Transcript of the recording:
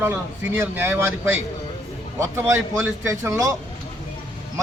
Senior న్యాయవాదిపై Vatsavai police స్టేషన్లో.